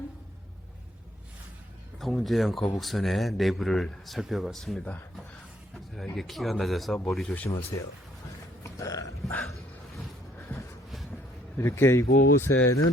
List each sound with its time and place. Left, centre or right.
2.0 s a man's voice: centre
7.7 s speech: left
8.6 s a sound: left
11.5 s speech: left